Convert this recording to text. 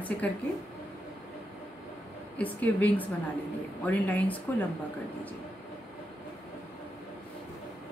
ऐसे करके इसके विंग्स बना लीजिए और इन लाइंस को लंबा कर दीजिए।